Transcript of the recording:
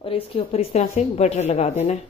और इसके ऊपर इस तरह से बटर लगा देना है।